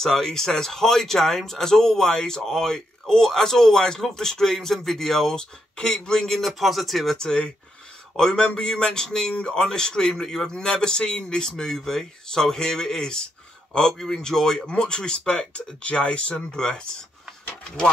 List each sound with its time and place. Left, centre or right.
0.0 s speech: centre
7.2 s speech: centre